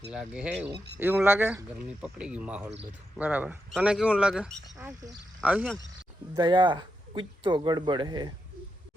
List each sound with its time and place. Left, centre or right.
0.1 s speech: centre
6.3 s speech: centre